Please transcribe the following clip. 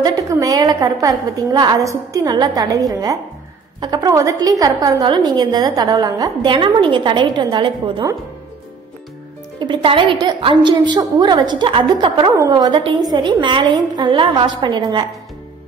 உதட்டுக்கு மேலே கருப்பாக இருக்குது பார்த்தீங்களா, அதை சுற்றி நல்லா தடவிடுங்க. அதுக்கப்புறம் உதட்டுலேயும் கருப்பாக இருந்தாலும் நீங்கள் இந்த இதை தடவலாங்க. தினமும் நீங்கள் தடவிட்டு வந்தாலே போதும். இப்படி தடவிட்டு 5 நிமிஷம் ஊற வச்சுட்டு அதுக்கப்புறம் உங்கள் உதட்டையும் சரி மேலேயும் நல்லா வாஷ் பண்ணிடுங்க.